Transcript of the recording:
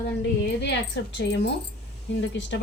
అండి, ఏది యాక్సెప్ట్ చేయము. ఇందుకు ఇష్టప.